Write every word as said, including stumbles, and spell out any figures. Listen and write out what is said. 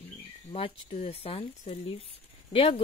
much to the sun, so leaves, they are good.